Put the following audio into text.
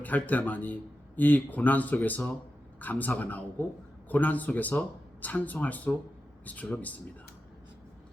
할 때만이 이 고난 속에서 감사가 나오고 고난 속에서 찬송할 수 있을 줄로 믿습니다.